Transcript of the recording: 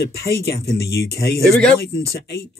The pay gap in the UK has widened to 8.